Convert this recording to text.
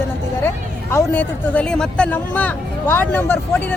ಅಂತಿದ್ದಾರೆ, ಅವ್ರ ನೇತೃತ್ವದಲ್ಲಿ ಮತ್ತು ನಮ್ಮ ವಾರ್ಡ್ ನಂಬರ್ 14.